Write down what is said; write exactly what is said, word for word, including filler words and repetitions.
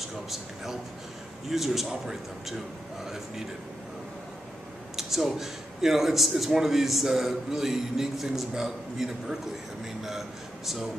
Scopes and can help users operate them too, uh, if needed. Um, so, you know, it's, it's one of these uh, really unique things about being at Berkeley. I mean, uh, so.